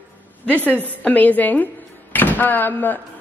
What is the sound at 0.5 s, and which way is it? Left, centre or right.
A man's voice, left.